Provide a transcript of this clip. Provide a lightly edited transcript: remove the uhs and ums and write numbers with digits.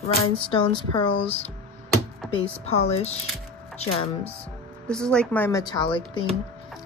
Rhinestones, pearls, base polish, gems. This is like my metallic thing.